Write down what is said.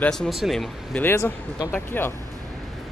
Ingresso no cinema, beleza? Então tá aqui, ó.